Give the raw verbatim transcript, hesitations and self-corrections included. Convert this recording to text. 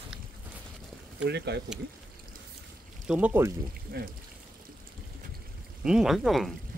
올릴까요, 고기? 좀 먹고 올리지. 네. 음, 맛있다.